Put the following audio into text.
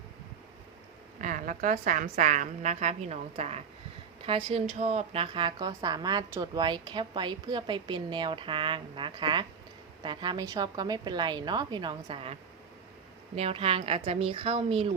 แล้วก็ 33 นะคะ พี่น้องจ๋า ถ้าชื่นชอบนะคะ ก็สามารถจดไว้แคปไว้เพื่อไปเป็นแนวทางนะคะ แต่ถ้าไม่ชอบก็ไม่เป็นไรเนาะพี่น้องจ๋า แนวทางอาจจะมีเข้ามีหลุด